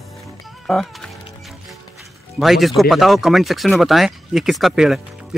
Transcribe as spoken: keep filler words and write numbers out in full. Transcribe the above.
भाई जिसको पता हो कमेंट सेक्शन में बताएं ये किसका पेड़ है।